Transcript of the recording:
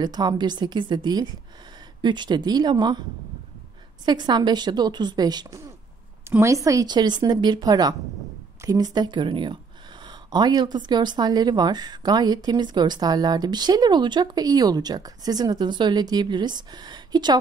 Tam bir 8 de değil, 3 de değil ama 85 ya da 35. Mayıs ayı içerisinde bir para temizde görünüyor. Ay yıldız görselleri var. Gayet temiz görsellerde. Bir şeyler olacak ve iyi olacak. Sizin adınıza öyle diyebiliriz. Hiç.